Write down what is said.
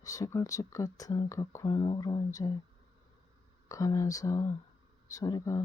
시골집 같은 그 골목으로 이제 가면서 소리가.